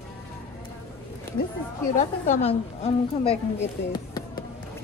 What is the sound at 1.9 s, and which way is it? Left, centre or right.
A woman's voice, left.